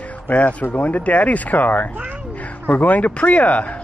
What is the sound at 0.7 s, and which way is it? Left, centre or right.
Speech, left.